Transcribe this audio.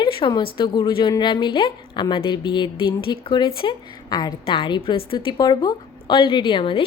সমস্ত গুরুজনরা মিলে আমাদের বিয়ের দিন ঠিক করেছে, আর তারই প্রস্তুতি পর্ব অলরেডি আমাদের।